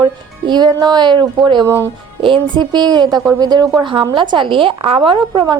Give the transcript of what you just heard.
UNO এর উপর এবং এনসিপি নেতাকর্মীদের উপর হামলা চালিয়ে আবারও প্রমাণ।